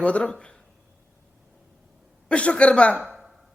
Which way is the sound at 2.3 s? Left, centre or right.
Left.